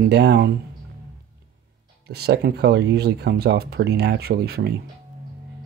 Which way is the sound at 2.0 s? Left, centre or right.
Right.